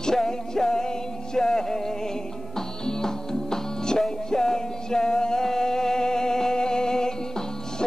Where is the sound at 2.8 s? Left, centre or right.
Centre.